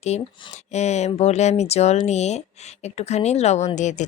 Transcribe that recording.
একটি বলে আমি জল নিয়ে একটুখানি লবণ দিয়ে দিলাম।